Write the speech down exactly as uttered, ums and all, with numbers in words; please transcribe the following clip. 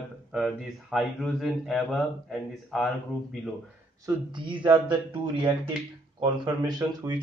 Uh, this hydrogen above and this R group below. So these are the two reactive conformations which.